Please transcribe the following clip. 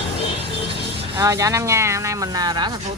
Rồi chào anh em nha, hôm nay mình rã thịt.